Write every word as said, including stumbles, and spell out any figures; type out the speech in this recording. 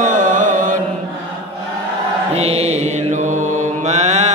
Ilu.